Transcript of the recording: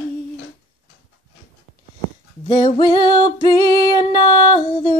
There will be another.